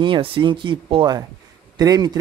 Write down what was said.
Assim que, pô, treme,